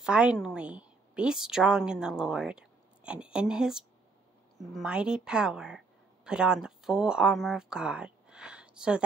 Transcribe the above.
Finally, be strong in the Lord and in his mighty power. Put on the full armor of God, so